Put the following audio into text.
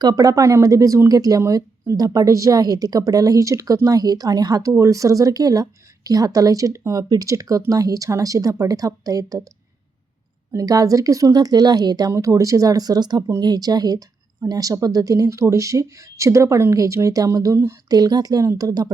कपडा पाण्यामध्ये भिजवून घेतल्यामुळे धपाटे जे आहे ते कपड्यालाही चिटकत नाहीत आणि हात ओलसर जर केला की हातालाही पीठ चिटकत नाही, छान असे धपाटे थापता येतात. आणि गाजर किसून घातलेलं आहे त्यामुळे थोडीशी जाडसरच थापून घ्यायचे आहेत आणि अशा पद्धतीने थोडीशी छिद्र पाडून घ्यायची, म्हणजे त्यामधून तेल घातल्यानंतर धपाटे.